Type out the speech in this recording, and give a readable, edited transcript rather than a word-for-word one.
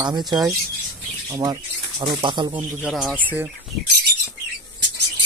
আমি চাই আমার আরও পাখাল বন্ধু যারা আছে।